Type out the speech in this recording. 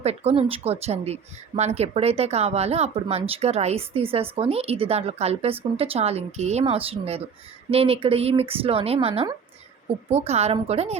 పెట్టుకొని ఉంచుకోవచ్చండి. మనకి ఎప్పుడైతే కావాలో అప్పుడు మంచిగా రైస్ తీసేసుకొని ఇది దాంట్లో కలిపేసుకుంటే చాలు, ఇంకేం అవసరం లేదు. నేను ఇక్కడ ఈ మిక్స్లోనే మనం ఉప్పు కారం కూడా నేను.